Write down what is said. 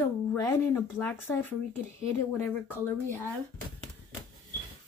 A red and a black side for we could hit it whatever color we have.